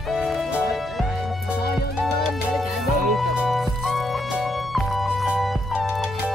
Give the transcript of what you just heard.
Rồi, để lại em soi vô nhanh lên để nó chạy bưng.